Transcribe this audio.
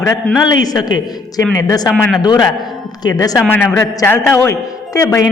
વ્રત ન લઈ શકે. જેમને દશામાના દોરા કે દશામાના વ્રત ચાલતા હોય તે બહેન.